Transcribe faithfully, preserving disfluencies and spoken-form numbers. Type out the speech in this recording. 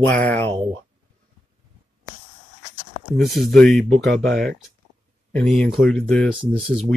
Wow. And this is the book I backed, and he included this, and this is We.